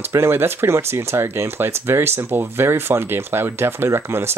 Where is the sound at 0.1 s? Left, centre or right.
Right.